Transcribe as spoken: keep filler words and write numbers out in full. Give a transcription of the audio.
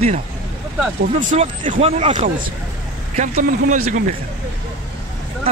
وفي نفس الوقت الاخوان والأخوات، كنطلب منكم الله يجزيكم بخير.